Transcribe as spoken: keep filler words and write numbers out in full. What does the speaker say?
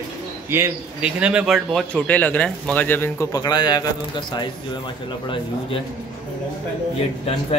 ये दिखने में बर्ड बहुत छोटे लग रहे हैं, मगर जब इनको पकड़ा जाएगा तो उनका साइज़ जो है माशाल्लाह बड़ा ह्यूज है। ये डन।